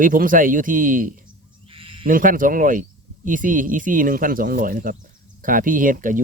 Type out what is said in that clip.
ปุ๋ยผมใส่อยู่ที่ 1,200 EC EC 1,200นะครับค่า pH ก็อยู่